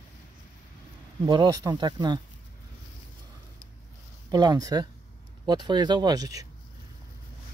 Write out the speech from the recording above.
Bo rosną tak na polance. Łatwo je zauważyć.